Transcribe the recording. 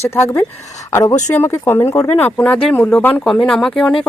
থাকবেন। আর অবশ্যই আমাকে কমেন্ট করবেন, আপনাদের মূল্যবান কমেন্ট আমাকে অনেক।